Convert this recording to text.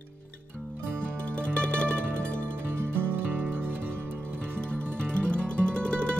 (no speech)